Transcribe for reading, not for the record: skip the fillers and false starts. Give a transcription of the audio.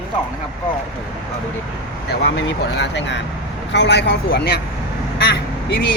2นะครับก็โอ้โหเราดูดิแต่ว่าไม่มีผลในการใช้งาน เข้าไร่เข้าสวนเนี่ย อ่ะพี่ๆ